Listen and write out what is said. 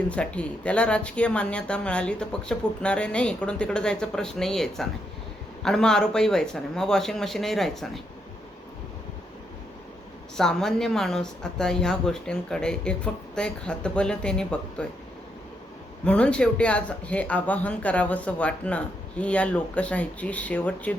साठी त्याला राजकीय मान्यता मिळाली तर पक्ष फुटणारे नाही, इकडून तिकडे जायचा प्रश्नही यायचा नाही आणि मग आरोपही व्हायचा नाही, मग वॉशिंग मशीनही राहायचं नाही. सामान्य माणूस आता ह्या गोष्टींकडे फक्त एक हतबलतेने बघतोय. म्हणून शेवटी आज हे आवाहन करावंसं वाटणं ही या लोकशाहीची शेवटची.